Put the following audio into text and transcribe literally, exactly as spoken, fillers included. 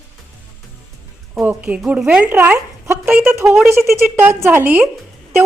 Okay, good, well try. फक्त इथं थोडीशी तिची टच झाली.